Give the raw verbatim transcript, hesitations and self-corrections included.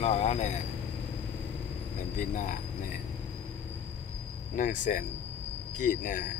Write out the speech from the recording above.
เนาะเนี่ย เป็นปีหน้าเนี่ย หนึ่งแสน กีบเนี่ย。